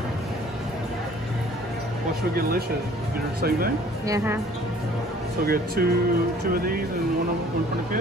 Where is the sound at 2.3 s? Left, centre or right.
Right.